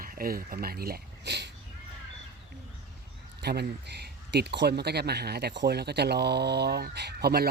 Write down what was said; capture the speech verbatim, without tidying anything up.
เออ ประมาณนี้แหละ ถ้ามันติดคนมันก็จะมาหาแต่คนแล้วก็จะร้อง พอมัน